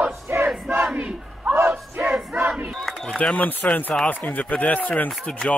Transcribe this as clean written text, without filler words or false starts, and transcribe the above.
The demonstrants are asking the pedestrians to join.